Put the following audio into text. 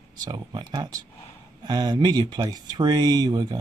So we'll make that. And Media Play 3, we're going